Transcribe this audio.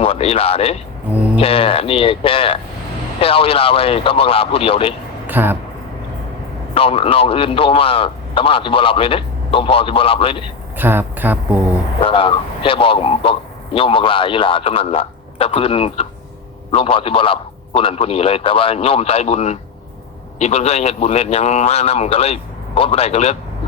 วดอีหลาเด้ อ๋อ แค่นี่แค่เอาอีหลาไว้กับบักหลาผู้เดียวเด้ ครับ น้องอื่นโทรมาอาตมาสิบ่รับเลยเด้หลวงพ่อสิบ่รับเลยเด้ ครับ ครับปู่ แค่บอกโยมบักหลาอีหลาส่ำนั้นล่ะ แต่ผู้อื่นหลวงพ่อสิบ่รับผู้นั้นผู้นี้เลย แต่ว่าโยมสายบุญที่เพิ่นเคยเฮ็ดบุญเฮ็ดหยังมานำก็เลยอดบ่ได้ก็เหลือ